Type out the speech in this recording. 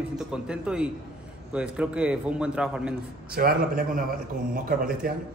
Me siento contento y pues creo que fue un buen trabajo al menos. ¿Se va a dar la pelea con Oscar Valdez este año?